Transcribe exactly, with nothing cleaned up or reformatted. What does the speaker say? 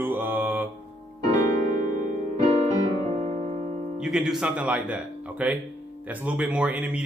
Uh, you can do something like that, okay? That's a little bit more intermediate.